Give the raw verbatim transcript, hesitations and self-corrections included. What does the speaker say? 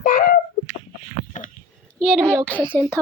Yerim yoksa seni.